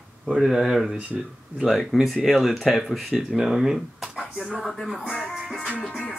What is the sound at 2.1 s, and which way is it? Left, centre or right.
Speech, centre.